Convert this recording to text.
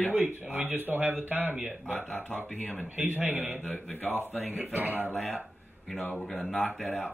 Weeks, and we just don't have the time yet. But I talked to him, and he's hanging in. The golf thing that fell in our lap, you know, we're going to knock that out.